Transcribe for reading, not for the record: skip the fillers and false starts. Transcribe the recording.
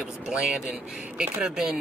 It was bland and it could have been